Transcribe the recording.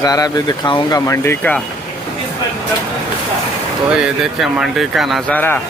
नज़ारा भी दिखाऊंगा मंडी का। तो ये देखें मंडी का नज़ारा।